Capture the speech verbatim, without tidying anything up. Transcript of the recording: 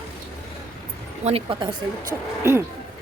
অনেক পাতা আছে, বুঝছো?